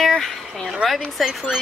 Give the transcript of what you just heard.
There and arriving safely.